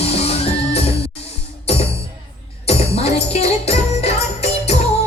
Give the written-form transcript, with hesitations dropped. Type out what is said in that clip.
മനക്കല് തമ്പ്രാട്ടി.